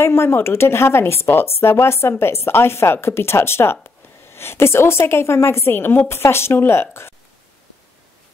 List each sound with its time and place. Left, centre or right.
0.0 s speech: left